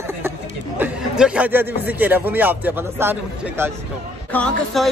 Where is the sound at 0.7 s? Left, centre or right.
Centre.